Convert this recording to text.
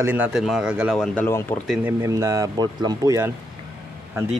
Alin natin mga kagalawan, dalawang 14 mm na bolt lang po yan. Andito.